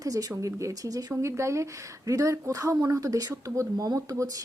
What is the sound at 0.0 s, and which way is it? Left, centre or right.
A woman's voice, right.